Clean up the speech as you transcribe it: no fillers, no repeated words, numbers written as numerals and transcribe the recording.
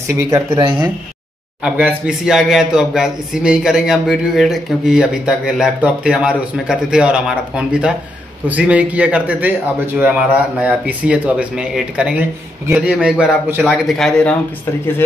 भी करते रहे हैं। अब गैस पीसी आ गया तो अब गैस इसी में ही करेंगे हम वीडियो एडिट, क्योंकि अभी तक लैपटॉप थे हमारे उसमें करते थे और हमारा फ़ोन भी था तो उसी में ही किया करते थे। अब जो है हमारा नया पीसी है तो अब इसमें एडिट करेंगे। क्योंकि चलिए मैं एक बार आपको चला के दिखाई दे रहा हूँ किस तरीके से।